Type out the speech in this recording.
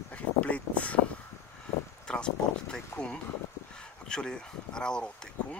I have played Transport Tycoon, actually Railroad Tycoon.